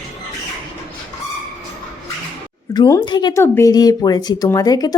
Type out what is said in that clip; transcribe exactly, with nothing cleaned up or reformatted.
Room থেকে তো বেরিয়ে পড়েছি, তোমাদেরকে তো।